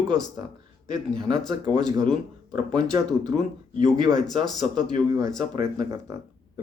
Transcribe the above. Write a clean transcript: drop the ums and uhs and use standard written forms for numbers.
लोक असतात ते ज्ञानाचं कवच घालून प्रपंचात उतरून योगी व्हायचा, सतत योगी व्हायचा प्रयत्न करतात.